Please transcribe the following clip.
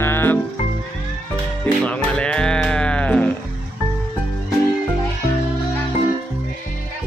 บ ซื้อของมาแล้ว